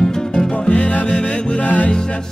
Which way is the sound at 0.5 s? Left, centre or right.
Left.